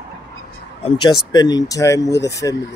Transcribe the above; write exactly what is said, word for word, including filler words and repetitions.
I'm just spending time with the family.